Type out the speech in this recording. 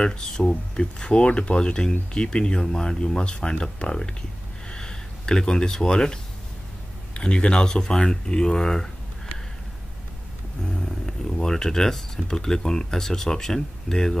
So before depositing, keep in your mind you must find the private key. Click on this wallet, and you can also find your wallet address. Simple click on assets option. There is